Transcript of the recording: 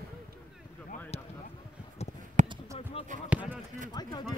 Guter Ball da. Schneller Schü.